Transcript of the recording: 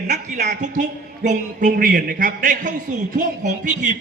นักกีฬาทุกๆโรงเรียนนะครับ ได้เข้าสู่ช่วงของพิธี